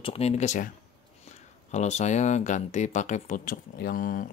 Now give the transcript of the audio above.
Pucuknya ini guys ya. Kalau saya ganti pakai pucuk yang